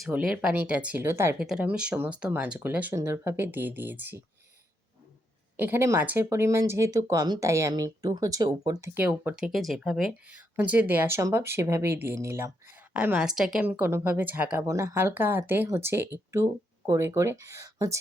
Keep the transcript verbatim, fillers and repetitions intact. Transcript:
ঝোলের পানিটা ছিল তার ভেতরে আমি সমস্ত মাছগুলো সুন্দরভাবে দিয়ে দিয়েছি। এখানে মাছের পরিমাণ যেহেতু কম, তাই আমি একটু হচ্ছে উপর থেকে উপর থেকে যেভাবে হচ্ছে দেয়া সম্ভব সেভাবেই দিয়ে নিলাম। আর মাছটাকে আমি কোনোভাবে ঝাঁকাবো না, হালকা হাতে হচ্ছে একটু করে করে হচ্ছে।